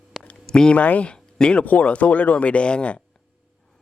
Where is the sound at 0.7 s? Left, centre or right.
Left.